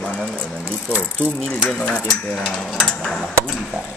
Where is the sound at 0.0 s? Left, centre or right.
Centre.